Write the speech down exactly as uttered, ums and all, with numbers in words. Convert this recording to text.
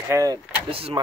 Had this is my.